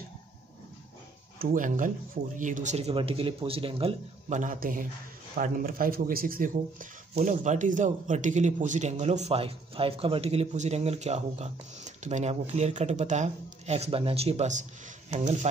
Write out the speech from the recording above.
2 angle 4, ये एक दूसरे के vertically opposite angle बनाते हैं। पार्ट नंबर 5 हो गया। 6 देखो, बोला what is the vertically opposite angle of 5, 5 का vertically opposite angle क्या होगा? तो मैंने आपको क्लियर कट बताया, एक्स बनना चाहिए बस, एंगल 5।